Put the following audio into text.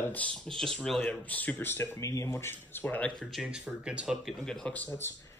It's just really a super stiff medium, which is what I like for jigs, for good hook, getting good hook sets.